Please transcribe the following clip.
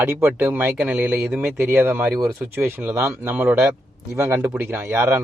அடிபட்டு மயக்க நிலையில எதுவுமே தெரியாத மாதிரி ஒரு சுச்சுவேஷன்ல தான் நம்மளோட இவன் கண்டுபிடிக்கிறான். யாரான்னு.